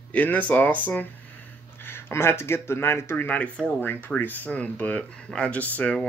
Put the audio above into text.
Isn't this awesome? I'm gonna have to get the 93, 94 ring pretty soon, but I just said,